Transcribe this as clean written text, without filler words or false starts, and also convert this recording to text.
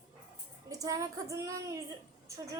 Bir tane kadının yüzü çocuğu.